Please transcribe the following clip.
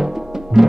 (no speech)